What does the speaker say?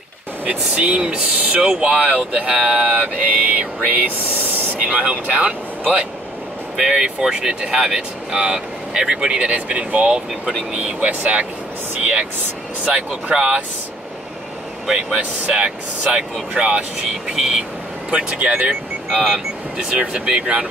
It seems so wild to have a race in my hometown, but very fortunate to have it. Everybody that has been involved in putting the West Sac CX Cyclocross, West Sac Cyclocross GP put together deserves a big round of